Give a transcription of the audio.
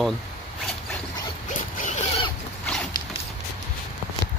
هون.